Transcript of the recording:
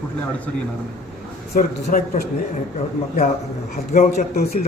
कुठल्या अडचणी येणार नाही. सर, दुसरा एक प्रश्न आहे. आपल्या हदगावच्या तहसील.